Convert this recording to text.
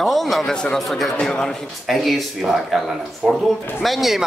Honnan veszed azt, hogy ez nyilvános? Az egész világ ellenem fordult. Menjél már!